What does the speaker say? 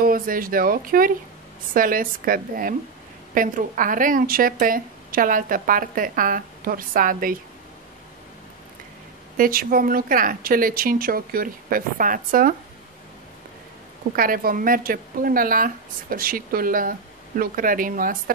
20 de ochiuri, să le scădem pentru a reîncepe cealaltă parte a torsadei. Deci vom lucra cele 5 ochiuri pe față, cu care vom merge până la sfârșitul lucrării noastre.